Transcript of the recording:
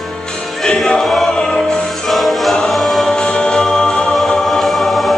The arms of love.